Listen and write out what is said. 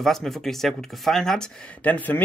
Was mir wirklich sehr gut gefallen hat, denn für mich